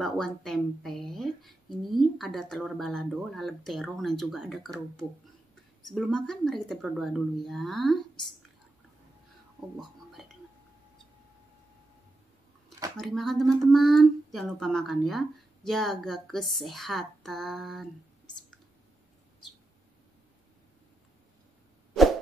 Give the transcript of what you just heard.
Bakwan tempe, ini ada telur balado, lalap terong, dan juga ada kerupuk. Sebelum makan, mari kita berdoa dulu ya. Bismillahirrahmanirrahim. Allahumma barik lana. Mari makan teman-teman, jangan lupa makan ya. Jaga kesehatan.